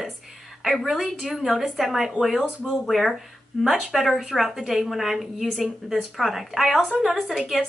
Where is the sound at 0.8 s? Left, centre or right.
Centre.